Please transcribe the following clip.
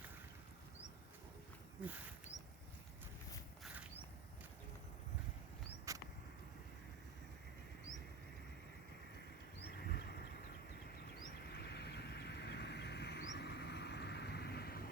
(no speech)